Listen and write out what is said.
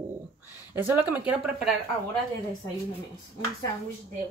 Eso es lo que me quiero preparar ahora de desayuno, amigos. Un sándwich de